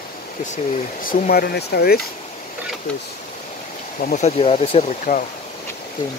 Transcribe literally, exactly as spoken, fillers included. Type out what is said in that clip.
Que se sumaron esta vez, pues vamos a llevar ese recado. En